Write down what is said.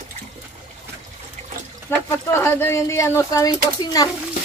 Las patojas de hoy en día no saben cocinar.